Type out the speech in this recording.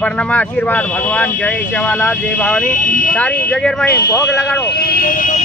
प्रणाम आशीर्वाद भगवान। जय सेवालाल, जय भवानी। सारी जगेर माई भोग लगाड़ो।